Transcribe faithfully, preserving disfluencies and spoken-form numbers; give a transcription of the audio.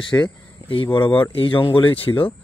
সে এই বরাবর এই জঙ্গলেই ছিল।